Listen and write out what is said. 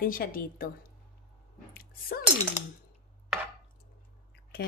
Siya dito. So, okay.